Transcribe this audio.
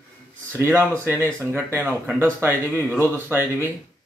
ಶ್ರೀರಾಮ ಸೇನೆ ಸಂಘಟನೆ ನಾವು ಖಂಡಿಸ್ತಾ ಇದ್ದೀವಿ, ವಿರೋಧಿಸ್ತಾ ಇದ್ದೀವಿ.